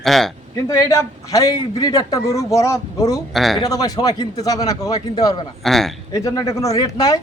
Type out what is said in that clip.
কিন্তু এটা হাইব্রিড একটা গরু, বড় গরু। এটা তো ভাই সবাই কিনতে যাবে না, সবাই কিনতে পারবে না। এই জন্য এটা কোনো রেট নাই।